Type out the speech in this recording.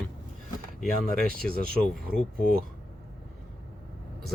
Я нарешті зайшов в групу.